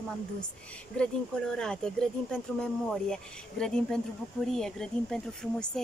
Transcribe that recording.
M-am dus. Grădini colorate, grădini pentru memorie, grădini pentru bucurie, grădini pentru frumusețe.